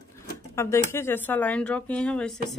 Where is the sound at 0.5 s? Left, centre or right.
Centre.